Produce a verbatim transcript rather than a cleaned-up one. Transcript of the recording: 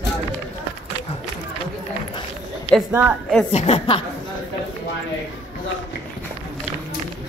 It's not, it's...